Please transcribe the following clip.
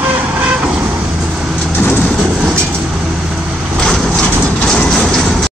(no speech)